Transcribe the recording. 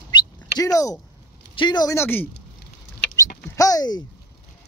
Chino, Chino, ven aquí. ¡Hey!